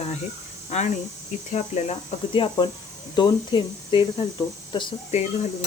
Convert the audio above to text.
आहे आणि इथे आपल्याला अगदी आपण 2 थेंब तेल घालतो तसं तेल घालून.